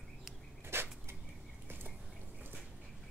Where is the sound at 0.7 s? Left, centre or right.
Right.